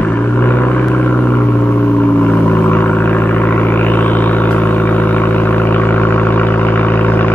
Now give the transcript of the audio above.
(no speech)